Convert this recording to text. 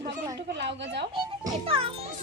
লাউ গাজাও।